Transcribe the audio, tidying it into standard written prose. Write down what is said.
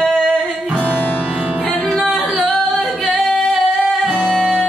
Can I love again?